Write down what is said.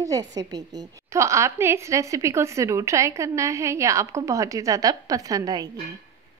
Recipe की। तो आपने इस रेसिपी को ज़रूर ट्राई करना है, या आपको बहुत ही ज़्यादा पसंद आएगी।